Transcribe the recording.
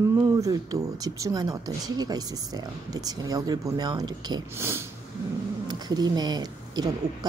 인물을 또 집중하는 어떤 시기가 있었어요. 근데 지금 여기를 보면 이렇게 그림에 이런 옷.